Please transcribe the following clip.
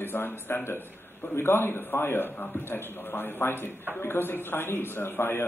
Design standards. But regarding the fire protection or firefighting, because in Chinese, fire